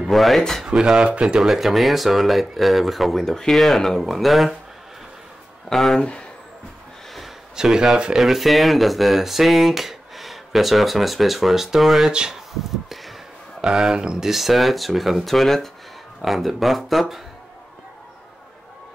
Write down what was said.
Bright. We have plenty of light coming in, so light. We have a window here, another one there, and so we have everything. That's the sink. We also have some space for storage, and on this side, so we have the toilet and the bathtub.